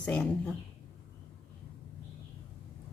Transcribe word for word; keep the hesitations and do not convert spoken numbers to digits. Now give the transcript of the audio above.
แสนค่ะ